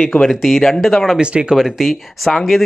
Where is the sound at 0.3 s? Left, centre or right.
Centre.